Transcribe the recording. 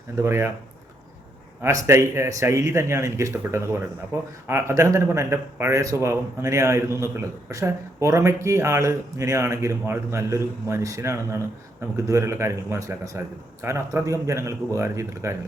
എന്താ പറയുക, ആ ശൈലി തന്നെയാണ് എനിക്ക് ഇഷ്ടപ്പെട്ടതെന്നൊക്കെ പറഞ്ഞിട്ടുണ്ട്. അപ്പോൾ അദ്ദേഹം തന്നെ പറഞ്ഞു എന്റെ പഴയ സ്വഭാവം അങ്ങനെയായിരുന്നു എന്നൊക്കെ ഉള്ളത്. പക്ഷേ പുറമേക്ക് ആൾ ഇങ്ങനെയാണെങ്കിലും ആളൊരു നല്ലൊരു മനുഷ്യനാണെന്നാണ് നമുക്ക് ഇതുവരെയുള്ള കാര്യങ്ങൾക്ക് മനസ്സിലാക്കാൻ സാധിക്കുന്നത്. കാരണം അത്രയധികം ജനങ്ങൾക്ക് ഉപകാരം ചെയ്തിട്ടുള്ള കാര്യങ്ങൾ.